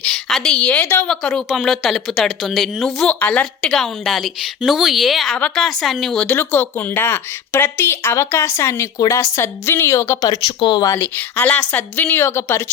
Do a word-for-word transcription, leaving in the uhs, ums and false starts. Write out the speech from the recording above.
అది ఏదో ఒక రూపంలో తలుపు తడుతుంది. నువ్వు అలర్ట్గా ఉండాలి. నువ్వు ఏ అవకాశాన్ని వదులుకోకుండా ప్రతి అవకాశాన్ని కూడా సద్వినియోగపరుచుకోవాలి. అలా సద్వినియోగపరుచు.